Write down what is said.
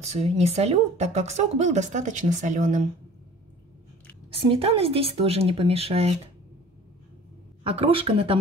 Не солю, так как сок был достаточно соленым. Сметана здесь тоже не помешает. Окрошка на